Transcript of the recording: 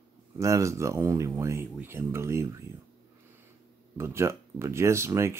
That is the only way we can believe you. But just make